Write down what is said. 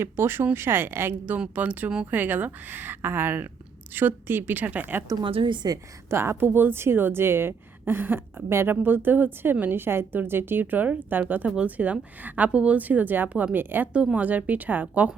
প্রশংসায় একদম পঞ্চমুখ হয়ে গেল। আর সত্যি পিঠাটা এত মজা হয়েছে। তো আপু বলছিল যে, ম্যাডাম বলতে হচ্ছে মানে সাহিত্যর যে টিউটর তার কথা বলছিলাম, আপু বলছিল যে আপু আমি এত মজার পিঠা কখন।